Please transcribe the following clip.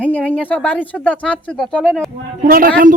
ভেঙে ভেঙে সব বাড়ির শুদ্ধ ছাদ শুদ্ধ চলে না। পুরাটা।